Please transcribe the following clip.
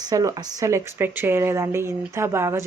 అస్సలు ఎక్స్పెక్ట్ చేయలేదండి ఇంత బాగా.